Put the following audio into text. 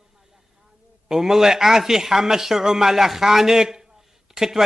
وملي آثي حمشع ملخانك كتوى.